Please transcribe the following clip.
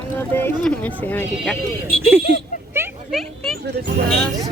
America.